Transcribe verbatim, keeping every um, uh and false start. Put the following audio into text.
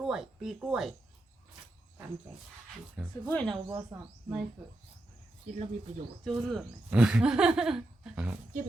ล้วย ปีกล้วยตำใส่ すごいね、おばあさん。ナイフ。กินแล้วมีประโยชน์ 上手だね。 จิ้ม。